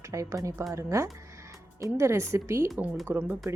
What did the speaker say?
Try பண்ணி பாருங்கள். இந்த ரெசிபி உங்களுக்கு ரொம்ப பிடிச்சி.